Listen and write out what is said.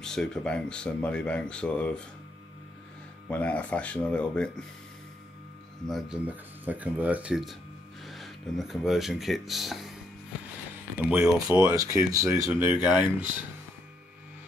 Superbanks and Money Banks sort of went out of fashion a little bit, and they'd done the conversion kits, and we all thought as kids these were new games.